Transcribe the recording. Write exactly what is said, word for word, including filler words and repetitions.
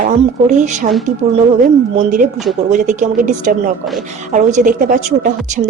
আরাম করে শান্তিপূর্ণভাবে মন্দিরে পুজো করবো, যাতে কেউ আমাকে ডিস্টার্ব না করে। আর ওই যে দেখতে পাচ্ছ, ওটা হচ্ছে আমাদের।